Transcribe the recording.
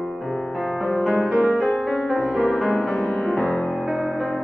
(no speech)